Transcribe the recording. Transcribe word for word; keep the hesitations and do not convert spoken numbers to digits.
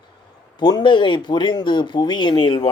புன்னகை புரிந்து புவியினில்.